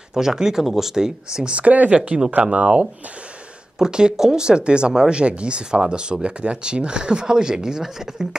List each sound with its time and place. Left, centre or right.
0.1 s speech: centre
1.5 s speech: right
3.7 s speech: centre